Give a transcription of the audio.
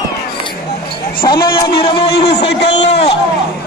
సమయం 25 సెకండ్లు.